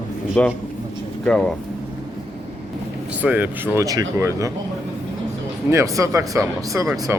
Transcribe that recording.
Да. Кава. Все, як що очікувати, да? Ні, все так само, все так само.